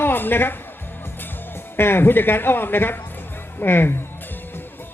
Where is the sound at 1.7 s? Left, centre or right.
Left.